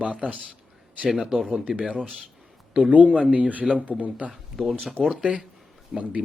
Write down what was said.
Batas, Senator Hontiveros. Tulungan ninyo silang pumunta doon sa korte, magdemanda.